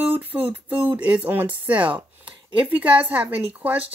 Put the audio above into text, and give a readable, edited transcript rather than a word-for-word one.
Food, food, food is on sale. If you guys have any questions,